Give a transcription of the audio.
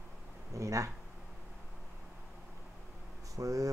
นี่นะ ฟื